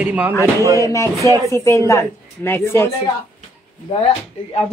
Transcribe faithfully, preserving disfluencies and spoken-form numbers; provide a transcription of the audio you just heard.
मेरी माँ मेरी। अभी मैक्सी एक्सी पेन डाल, मैक्सी एक्सी।